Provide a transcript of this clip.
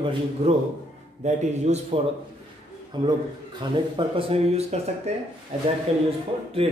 You grow that is use for, हम लोग खाने के पर्पस में भी यूज़ कर सकते हैं and that can use for trade.